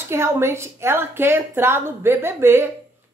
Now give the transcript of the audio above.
Que realmente ela quer entrar no BBB.